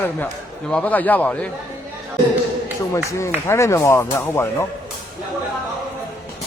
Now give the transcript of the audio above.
ခင်ဗျမြန်မာဘက်ကရပါတယ်ရှုံမရှင်းထိုင်းနဲ့မြန်မာပါခင်ဗျဟုတ်ပါတယ်နော်။